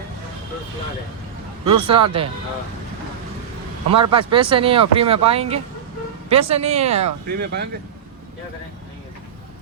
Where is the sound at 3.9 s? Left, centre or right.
Centre.